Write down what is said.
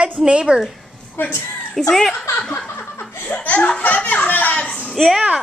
Ed's neighbor. Quick. You see it? That's Kevin Max. Yeah.